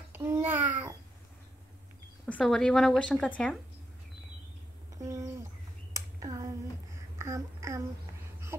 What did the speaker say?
No. So what do you want to wish Uncle Tim?